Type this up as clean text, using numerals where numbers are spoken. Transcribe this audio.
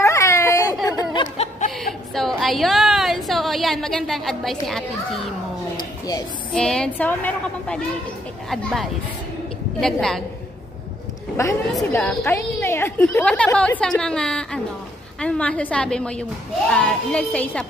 So, ayun. So, ayan, magandang advice ni Ate Gimo. Yes. And so, meron ka bang pwedeng advice? Idagdag? Bahala na sila. Kaya niyo na yan. What about sa mga, ano masasabi mo yung, let's say, sa